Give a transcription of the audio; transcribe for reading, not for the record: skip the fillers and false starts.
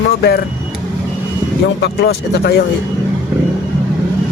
Remover, yung pa-close, ito kayong.